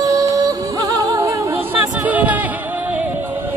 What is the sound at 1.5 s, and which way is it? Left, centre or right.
Music, right.